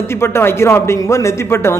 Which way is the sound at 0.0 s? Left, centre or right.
Left.